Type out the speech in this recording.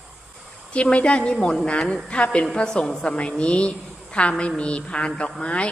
ที่ไม่ได้นิมนต์นั้นถ้าเป็นพระสงฆ์สมัยนี้ ถ้าไม่มีพานดอกไม้